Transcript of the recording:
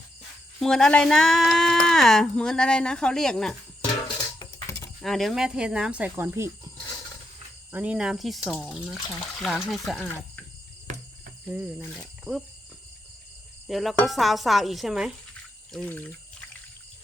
เหมือนอะไรนะ เหมือนอะไรนะเขาเรียกน่ะ เดี๋ยวแม่เทน้ำใส่ก่อนพี่ อันนี้น้ำที่สองนะคะ ล้างให้สะอาด เออ นั่นแหละปึ๊บ เดี๋ยวเราก็ซาวซาวอีกใช่ไหมเออ